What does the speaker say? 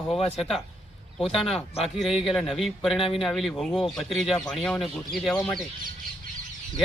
હોવા છતાં પોતાના બાકી રહી ગયેલા નવી પરિણામીને આવેલી વહુઓ, ભત્રીજા, ભાણિયાઓને ગોઠવી દેવા માટે.